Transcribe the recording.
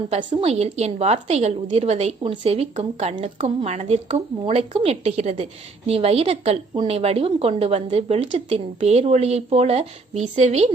பசுமையில் என் வார்த்தைகள் உதிர்வதை உன் செவிக்கும் கண்ணுக்கும் மனதிற்கும் மூளைக்கும் எட்டுகிறது. நீ வைரக்கல். உன்னை வடிவம் கொண்டு வந்து வெளிச்சத்தின் பேர் ஒளியைப் போல வீசவே.